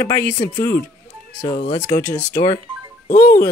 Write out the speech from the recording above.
Buy you some food. So let's go to the store. Ooh,